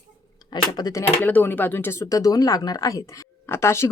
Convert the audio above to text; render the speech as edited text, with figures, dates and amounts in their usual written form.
अशा पद्धतीने आपल्याला दोन्ही बाजूंचे सुद्धा दोन लागणार आहेत. आता अशी.